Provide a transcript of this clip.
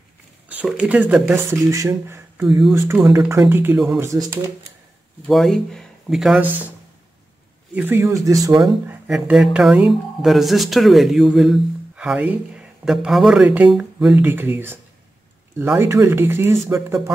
So it is the best solution to use 220 kiloohm resistor. Why? Because if we use this one, at that time the resistor value will high, the power rating will decrease, light will decrease, but the